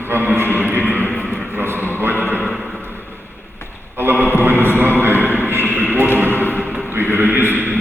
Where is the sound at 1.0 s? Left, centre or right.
Left.